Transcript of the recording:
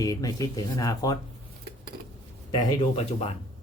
ตไม่คิดถึงอนาคต แต่ให้ดูปัจจุบัน